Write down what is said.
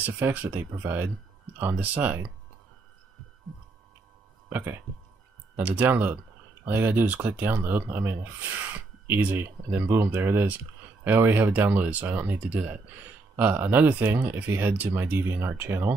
Effects that they provide on the side. Okay, now the download. All you gotta do is click download. I mean, easy, and then boom, there it is. I already have it downloaded, so I don't need to do that. Another thing, if you head to my DeviantArt channel,